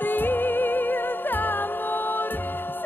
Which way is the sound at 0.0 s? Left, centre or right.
Left.